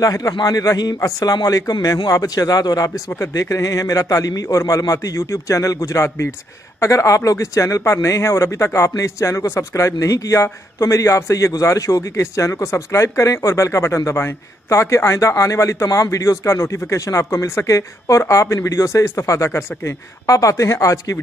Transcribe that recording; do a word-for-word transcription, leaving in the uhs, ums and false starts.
बिस्मिल्लाहिर्रहमानिर्रहीम। अस्सलाम वालेकुम। मैं हूं आबिद शहजाद और आप इस वक्त देख रहे हैं मेरा तालीमी और मालूमाती YouTube channel Gujarat beats. अगर आप लोग इस चैनल पर नए हैं और अभी तक आपने इस चैनल को सब्सक्राइब नहीं किया तो मेरी आपसे ये गुजारिश होगी कि इस चैनल को सब्सक्राइब करें और बेल का बटन दबाएं ताकि आइंदा आने वाली तमाम वीडियोस का नोटिफिकेशन आपको मिल सके और आप इन वीडियो से इस्तेफादा कर सकें। अब आते हैं आज की।